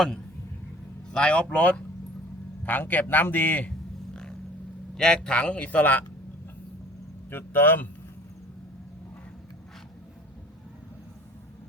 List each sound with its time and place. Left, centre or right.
1.1 s a man's voice: centre
2.6 s a man's voice: left
4.1 s vehicle: centre
4.9 s a man's voice: centre; by 6.1 s left
7.3 s speech: left